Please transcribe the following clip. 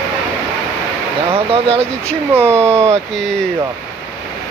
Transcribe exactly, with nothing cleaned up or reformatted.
É a rodoviária de Timon aqui, ó.